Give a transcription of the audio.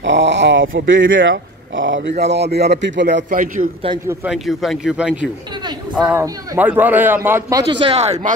For being here. We got all the other people there. Thank you, thank you, thank you, thank you, thank you. My brother here, Macho, say hi.